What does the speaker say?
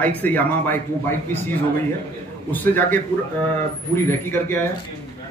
Bike से Yamaha bike, वो bike भी सीज हो गई है। उससे जाके पूरी रेकी करके आया।